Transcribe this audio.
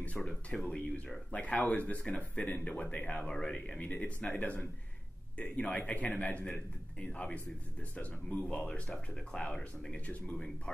Sort of Tivoli user? Like, how is this going to fit into what they have already? I mean, it doesn't, you know, I can't imagine that, obviously this doesn't move all their stuff to the cloud or something. It's just moving part.